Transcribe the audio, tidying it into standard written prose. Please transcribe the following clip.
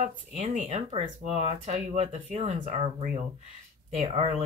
Cups and the Empress. Well, I'll tell you what, the feelings are real. They are.